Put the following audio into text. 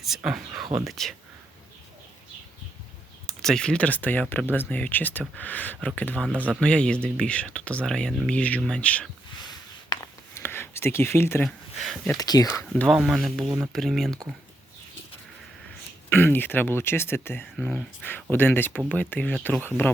О, ходить. Цей фільтр стояв приблизно, я його чистив роки 2 назад. Ну, я їздив більше, тут зараз я їжджу менше. Ось такі фільтри. Я таких два у мене було на перемінку. Їх треба було чистити. Ну, один десь побитий, вже трохи брав.